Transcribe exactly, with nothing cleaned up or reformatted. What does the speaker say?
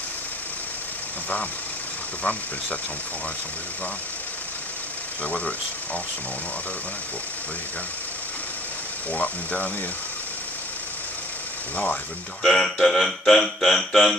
A van. It's like a van's been set on fire, somebody's van. So whether it's arson or not, I don't know, but there you go. All happening down here. Live and direct. Dun, dun, dun, dun, dun, dun.